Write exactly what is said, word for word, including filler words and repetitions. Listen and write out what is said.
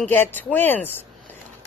Get twins.